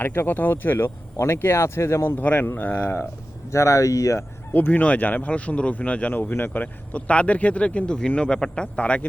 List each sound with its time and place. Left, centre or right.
0.0 s speech: left
0.9 s speech: left
2.2 s speech: left
3.5 s speech: left
4.5 s speech: left